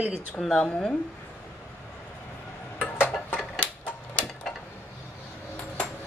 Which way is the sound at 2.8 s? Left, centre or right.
Left.